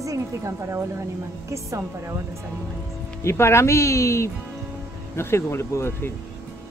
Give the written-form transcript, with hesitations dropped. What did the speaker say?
¿Qué significan para vos los animales? ¿Qué son para vos los animales? Y para mí, no sé cómo le puedo decir.